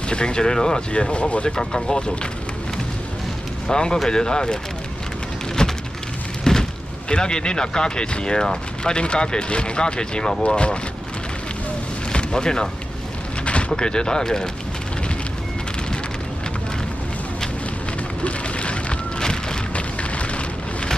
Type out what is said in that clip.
一瓶一个落啊，一个，我无这艰苦做。啊，阮阁摕一个台仔去。今仔日恁若敢摕钱的啦，爱恁敢摕钱，毋敢摕钱嘛无效啊。无要紧啦，阁摕一个台仔起来。